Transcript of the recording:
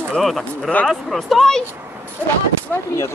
Давай так. Раз просто. Стой! Раз, два, три. Нет.